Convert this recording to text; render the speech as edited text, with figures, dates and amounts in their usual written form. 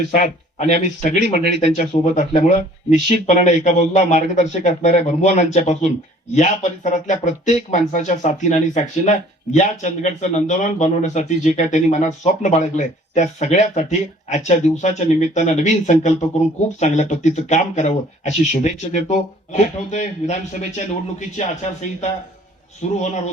साथ आणि आम्ही सगळी मंडळी त्यांच्या सोबत असल्यामुळं निश्चितपणाने एका बाजूला मार्गदर्शक असणाऱ्या भरमोहनांच्या पासून या परिसरातल्या प्रत्येक माणसाच्या साथीनं आणि साक्षीनं या चंदगडचं नंदनवन बनवण्यासाठी जे काय त्यांनी मनात स्वप्न बाळगलंय, त्या सगळ्यासाठी आजच्या दिवसाच्या निमित्तानं नवीन संकल्प करून खूप चांगल्या पद्धतीचं काम करावं अशी शुभेच्छा देतो. खूप आठवतंय, विधानसभेच्या निवडणुकीची आचारसंहिता सुरू होणार.